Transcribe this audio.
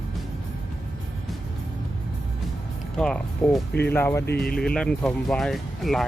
ก็ปลูกลีลาวดีหรือลั่นทมไว้หลา